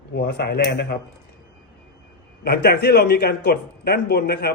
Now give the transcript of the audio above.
หัวสายแลนนะครับ หลังจากที่เรามีการกดด้านบนนะครับ